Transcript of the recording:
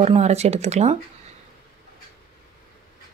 அரைச்சி எடுத்துக்கலாம்.